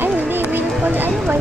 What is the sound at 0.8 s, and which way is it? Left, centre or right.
Speech, right.